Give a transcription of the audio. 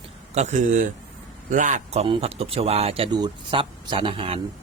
ก็คือ รากของผักตบชวาจะดูดซับสารอาหาร